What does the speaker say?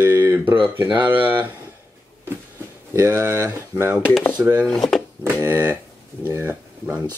Broken Arrow, yeah, Mel Gibson, yeah, Rand.